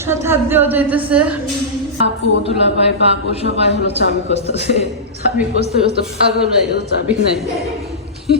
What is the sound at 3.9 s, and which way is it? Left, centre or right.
Speech, right.